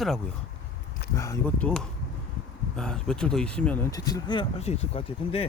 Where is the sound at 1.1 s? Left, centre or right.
Centre.